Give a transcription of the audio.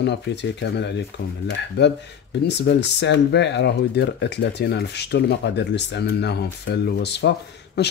Appétit كامل عليكم الأحباب. بالنسبة للسعر البيع راهو يدير 30,000. شفتوا المقادير اللي استعملناهم في الوصفة.